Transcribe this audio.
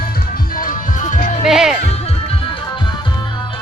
นี่